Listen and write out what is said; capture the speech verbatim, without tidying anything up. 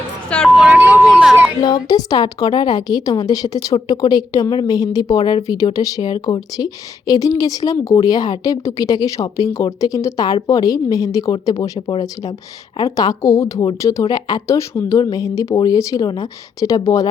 Serve করার নমুনা। ব্লগটা স্টার্ট করার আগেই তোমাদের সাথে ছোট্ট করে একটু আমার মেহেন্দি পরার ভিডিওটা শেয়ার করছি। এদিন গেছিলাম গড়িয়াহাটে টুকিটাকি শপিং করতে, কিন্তু তারপরেই মেহেন্দি করতে বসে পড়েছিলাম। আর কাকু ধৈর্য ধরে এত সুন্দর মেহেন্দি পরিয়েছিল না, যেটা বলার।